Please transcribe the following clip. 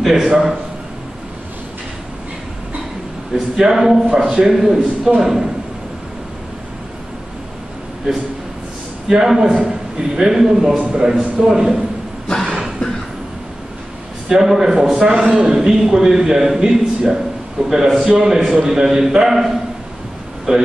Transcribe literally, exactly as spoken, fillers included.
Intesa, stiamo facendo storia, stiamo scrivendo nostra storia, stiamo rafforzando il vincolo di amicizia, cooperazione e solidarietà tra